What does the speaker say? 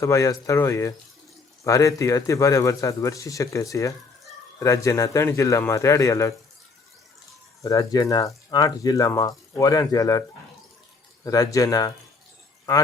છવાયા સ્થળોએ ભારેથી અતિભારે વરસાદ વરસી શકે છે. રાજ્યના ત્રણ જિલ્લામાં રેડ એલર્ટ. રાજ્યના આઠ જિલ્લામાં ઓરેન્જ એલર્ટ. રાજ્યના આઠ.